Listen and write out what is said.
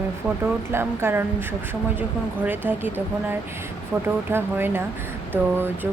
Photo উঠলাম, কারণ সবসময় যখন ঘরে থাকি তখন আর ফটো ওঠা হয় না। তো।